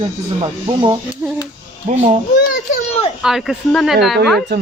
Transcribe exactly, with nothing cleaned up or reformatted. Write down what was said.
Kızım bak. Bu mu? Bu mu? Bu yırtılmış. Arkasında neler var? Evet, o yırtılmış.